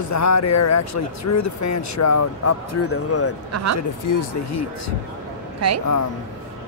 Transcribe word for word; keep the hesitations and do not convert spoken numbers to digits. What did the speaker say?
The hot air actually through the fan shroud up through the hood Uh-huh. to diffuse the heat. Okay. Um,